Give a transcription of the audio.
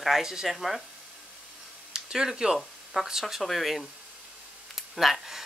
Reizen, zeg maar. Tuurlijk joh, pak het straks wel weer in. Nou,